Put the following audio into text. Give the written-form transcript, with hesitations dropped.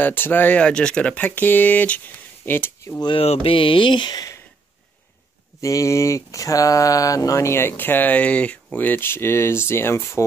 Today I just got a package. It will be the Kar98k, which is the M4